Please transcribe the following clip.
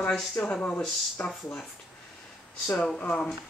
I still have all this stuff left. So,